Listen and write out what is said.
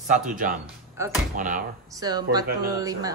1 jam. Oke. 1 hour. So 45 minutes. 45.